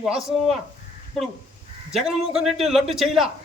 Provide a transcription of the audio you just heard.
వాస్తవమా? ఇప్పుడు జగన్మోహన్ రెడ్డి లడ్డు చేయలా.